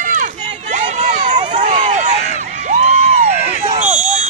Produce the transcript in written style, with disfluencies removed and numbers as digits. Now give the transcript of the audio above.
Good job.